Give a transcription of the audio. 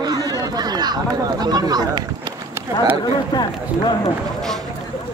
யாருக்கு?